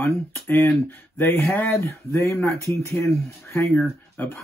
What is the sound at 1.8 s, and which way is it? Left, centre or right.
Speech, left.